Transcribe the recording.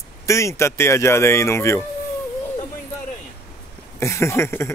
30 teias de aranha e não viu. Olha o tamanho da aranha.